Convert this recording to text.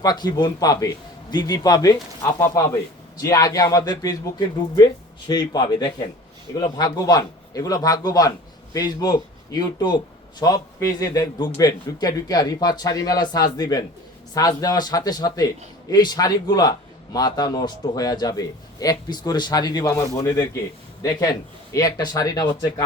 পাখি বোন পাবে, দিদি পাবে, আপা পাবে। যে আগে আমাদের ফেসবুকে ঢুকবে সেই পাবে। দেখেন এগুলো ভাগ্যবান, এগুলো ভাগ্যবান। ফেসবুক, ইউটিউব সব পেজে ঢুকবেন, ঢুকিয়া ঢুকিয়া রিফাত শাড়ি মেলা সার্চ দিবেন। সার্চ দেওয়ার সাথে সাথে এই শাড়িগুলা মাথা নষ্ট হয়ে যাবে। এক পিস করে শাড়ি দিব আমার বোনেদেরকে। দেখেন এই একটা শাড়ি না হচ্ছে।